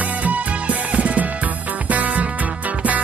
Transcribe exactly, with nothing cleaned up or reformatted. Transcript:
(no speech)